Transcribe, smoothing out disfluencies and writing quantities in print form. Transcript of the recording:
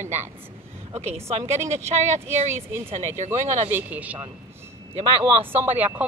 Okay, so I'm getting the Chariot, Aries, internet. You're going on a vacation. You might want somebody to come.